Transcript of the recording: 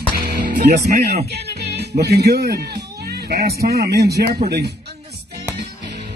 Yes, ma'am. Looking good. Fast time in jeopardy.